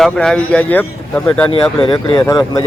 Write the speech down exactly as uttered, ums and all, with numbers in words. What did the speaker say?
આપણે આવી ગયા છીએ ટમેટાની આપણે રેકડીએ સરસ મજા.